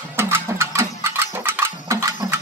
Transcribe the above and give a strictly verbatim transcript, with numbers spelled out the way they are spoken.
(no speech)